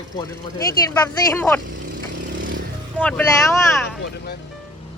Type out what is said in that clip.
ขวดหนึ่งมาเท นี่กินเป๊ปซี่หมด หมดไปแล้วอ่ะ ขวดหนึ่งเลย